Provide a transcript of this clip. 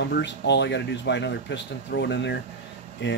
Numbers. All I got to do is buy another piston, throw it in there, and